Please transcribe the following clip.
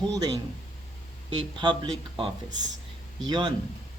Holding a public office. Yon.